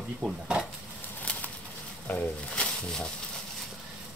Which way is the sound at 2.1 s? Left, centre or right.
Centre.